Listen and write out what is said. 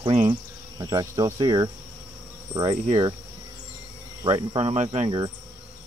Queen, which I still see her right here, right in front of my finger.